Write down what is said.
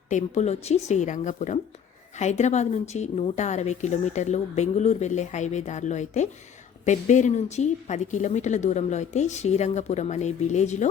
Temple వచ్చి శ్రీరంగపురం. హైదరాబాద్ నుంచి 160 కిలోమీటర్లు బెంగళూరు వెళ్ళే హైవే దారిలో అయితే పెబ్బేరు నుంచి 10 కిలోమీటర్ల దూరంలో అయితే శ్రీరంగపురం అనే విలేజ్లో.